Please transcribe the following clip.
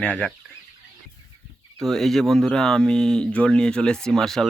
নেওয়া যাক। তো এই যে বন্ধুরা, আমি জল নিয়ে চলে এসেছি মার্শাল।